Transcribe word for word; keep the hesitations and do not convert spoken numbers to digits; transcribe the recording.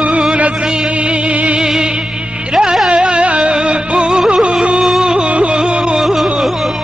نەزیرە.